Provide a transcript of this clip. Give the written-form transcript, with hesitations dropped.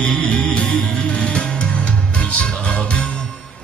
为啥物？